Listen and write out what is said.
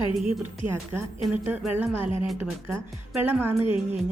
കഴുകി വൃത്തിയാക്കുക. എന്നിട്ട് വെള്ളം വാലാനായിട്ട് വെക്കുക. വെള്ളം വാർന്നു കഴിഞ്ഞ് കഴിഞ്ഞാൽ.